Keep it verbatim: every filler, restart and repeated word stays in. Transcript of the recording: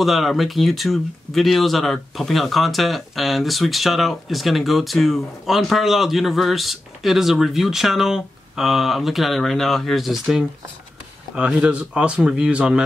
That are making YouTube videos, that are pumping out content, and this week's shout out is gonna go to Unparalleled Universe. It is a review channel. Uh, I'm looking at it right now. Here's this thing. Uh, he does awesome reviews on